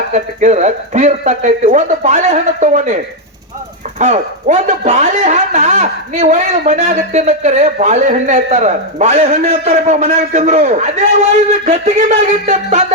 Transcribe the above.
ಯಾಕಂತ ಕೇಳಿದ್ರ ತೀರ್ಥ ಆಕೈತಿ. ಒಂದು ಬಾಳೆಹಣ್ಣು ತಗೋನಿ. ಒಂದು ಬಾಳೆಹಣ್ಣ ನೀ ಒಯ್ದು ಮನ್ಯಾಗ ತಿನ್ನಕ್ಕರೆ ಬಾಳೆಹಣ್ಣೆ ಐತಾರ. ಬಾಳೆಹಣ್ಣು ಹೇಳ್ತಾರಪ್ಪ ಮನ್ಯಾಗ ತಿಂದ್ರು. ಅದೇ ಒಯ್ದು ಗದ್ದಿಗೆ ಮ್ಯಾಗ ಇಟ್ಟ ತಂದ.